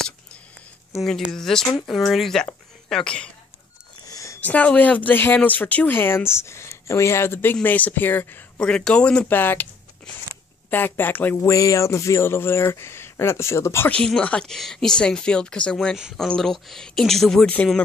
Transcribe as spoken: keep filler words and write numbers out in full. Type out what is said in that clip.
I'm gonna do this one, and we're gonna do that one. Okay. So now that we have the handles for two hands, and we have the big mace up here, we're gonna go in the back, back, back, like way out in the field over there. Or not the field, the parking lot. He's saying field because I went on a little into the wood thing with my